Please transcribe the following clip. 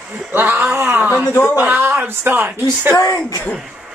Ah! I'm in the doorway. Ah, I'm stuck. You stink!